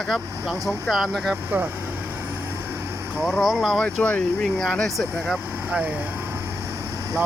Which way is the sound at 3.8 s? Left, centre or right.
Centre.